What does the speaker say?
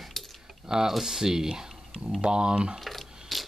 Let's see. Bomb.